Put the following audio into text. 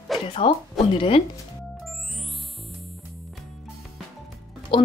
그래서 오늘은